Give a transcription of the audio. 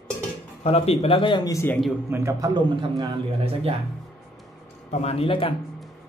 พอเราปิดไปแล้วก็ยังมีเสียงอยู่เหมือนกับพัดลมมันทำงานหรืออะไรสักอย่าง ประมาณนี้แล้วกัน